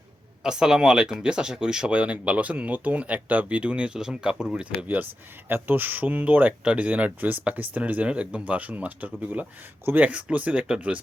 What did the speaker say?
আসসালামু আলাইকুম ভিউয়ার্স, আশা করি সবাই অনেক ভালো আছেন। নতুন একটা ভিডিও নিয়ে চলে আসলাম কাপড় বিডি থেকে। ভিউয়ার্স, এত সুন্দর একটা ডিজাইনার ড্রেস, পাকিস্তানি ডিজাইনের একদম ভার্সন মাস্টার কপিগুলো, খুবই এক্সক্লুসিভ একটা ড্রেস।